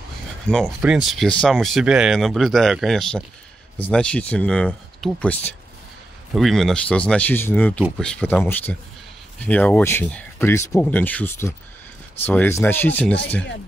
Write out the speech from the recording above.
Ну, в принципе, сам у себя я наблюдаю, конечно, значительную тупость. Именно что значительную тупость, потому что я очень преисполнен чувства своей значительности.